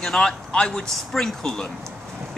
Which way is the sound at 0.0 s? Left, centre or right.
Centre.